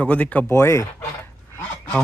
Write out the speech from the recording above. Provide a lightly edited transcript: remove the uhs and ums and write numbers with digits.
দিকা বয়ে।